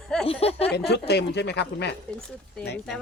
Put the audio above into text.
เป็นชุดเต็มใช่ไหมครับคุณแม่ เป็นสุดเต็มแต่